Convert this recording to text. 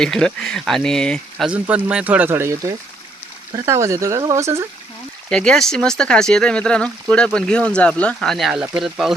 इकडं. आणि अजून पण मग थोडा थोडा येतोय. परत आवाज येतोय का गं पावसाचा? या गॅसची मस्त खासियत आहे मित्रांनो, कुठे पण घेऊन जा आपलं. आणि आला परत पाऊस.